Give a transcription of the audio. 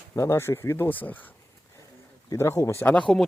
На наших відосах. Підраховуємося. А на хомут.